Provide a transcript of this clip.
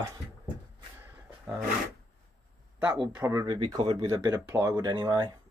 That will probably be covered with a bit of plywood anyway.